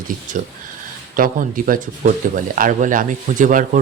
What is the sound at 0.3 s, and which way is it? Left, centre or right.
Speech, right.